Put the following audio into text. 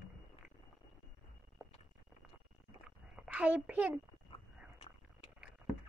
Thai phin.